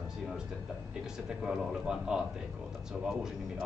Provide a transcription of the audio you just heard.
Siinä on just, että eikö se tekoäly ole vain ATK, että se on vaan uusi nimi.